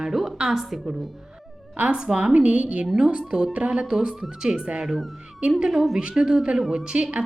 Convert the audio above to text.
ఆస్తికుడు. ఆ స్వామిని ఎన్నో స్తోత్రాలతో స్తుతి చేశాడు. ఇంతలో విష్ణుదూతలు వచ్చి